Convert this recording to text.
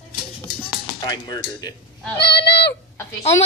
I murdered it. Oh. No, no! Oh my.